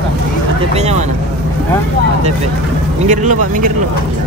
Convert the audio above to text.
KTP-nya mana? Hah? KTP. Minggir dulu, Pak, minggir dulu.